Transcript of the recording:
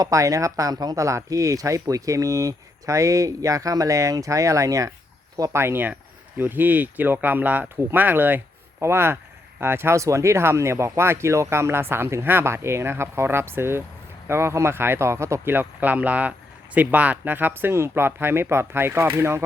ไปนะครับ ตามท้องตลาดที่ใช้ปุ๋ยเคมี ใช้ยาฆ่าแมลงใช้อะไรเนี่ยทั่วไปเนี่ยอยู่ที่กิโลกรัมละถูกมากเลย เพราะว่า ชาวสวนที่ทำเนี่ยบอกว่ากิโลกรัมละ 3-5 บาทเองนะครับเขารับซื้อแล้วก็เข้ามาขายต่อเขาตกกิโลกรัมละ 10 บาทนะครับ ซึ่งปลอดภัยไม่ปลอดภัยก็พี่น้องก็